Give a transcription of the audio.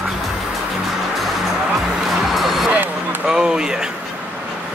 Oh yeah.